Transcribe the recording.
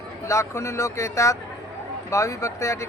लाखोनी लोक येतात, भावी भक्त या ठिकाणी.